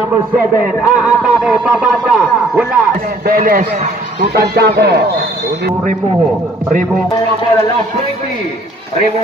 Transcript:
Number 7, aatake, pabanda, wala. Veles, to Tantiangco. Remujo, Remujo, ang bola, last 20. Remujo.